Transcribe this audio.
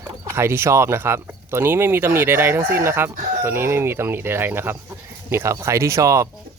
ใครที่ชอบนะครับ ตัวนี้ไม่มีตำหนิใดๆทั้งสิ้นนะครับ ตัวนี้ไม่มีตำหนิใดๆนะครับ นี่ครับ ใครที่ชอบ